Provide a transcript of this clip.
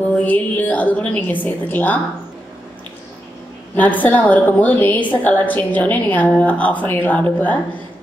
எள் அது கூட நீங்கள் சேர்த்துக்கலாம். நட்ஸ் எல்லாம் வறுக்கும் போது லேசாக கலர் சேஞ்ச் ஆனே நீங்கள் ஆஃப் பண்ணிடலாம் அடுப்பை.